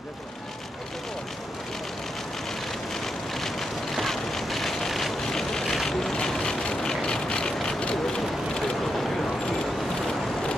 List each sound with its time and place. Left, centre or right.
2.9 s vehicle: centre
6.6 s vehicle: left
8.2 s a sound: centre